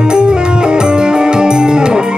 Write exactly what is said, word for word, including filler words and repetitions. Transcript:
(no speech)